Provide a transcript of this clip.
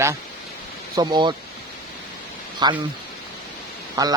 นะ ส้มโอ พัน